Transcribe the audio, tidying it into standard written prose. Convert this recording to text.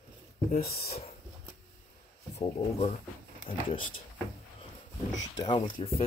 This, fold over, and just push down with your fist.